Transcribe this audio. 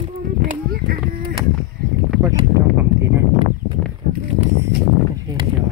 Có chỉ trong phòng thì này.